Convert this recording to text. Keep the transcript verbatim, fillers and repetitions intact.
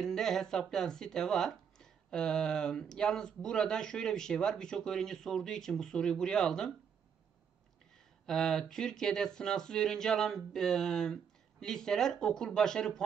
Hesaplayan site var. Ee, yalnız burada şöyle bir şey var. Birçok öğrenci sorduğu için bu soruyu buraya aldım. Ee, Türkiye'de sınavsız öğrenci alan e, liseler okul başarı puanı.